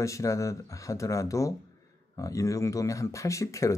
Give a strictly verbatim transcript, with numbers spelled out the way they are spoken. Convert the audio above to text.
하더라도 어, 이 정도면 한 팔십 캐럿.